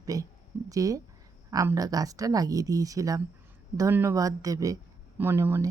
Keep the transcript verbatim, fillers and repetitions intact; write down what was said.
যে আমরা গাছটা লাগিয়ে দিয়েছিলাম, ধন্যবাদ দেবে মনে মনে।